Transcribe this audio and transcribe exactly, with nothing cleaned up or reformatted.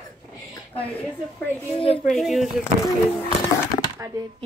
Alright, it was a prank, it was a prank, it was a prank, it was a prank. I did.